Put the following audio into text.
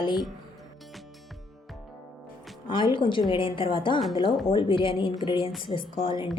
Oil కొంచెం వేడైన తర్వాత అందులో ఓల్ బిర్యానీ ఇంగ్రీడియంట్స్ వేసుకోవాలండి.